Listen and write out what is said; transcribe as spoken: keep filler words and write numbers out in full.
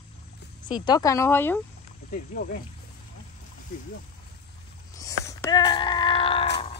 Si toca, ¿no, Joyo? ¿Sirvió qué? ¿Sirvió?